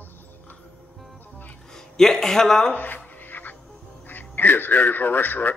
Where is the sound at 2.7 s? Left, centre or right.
Left.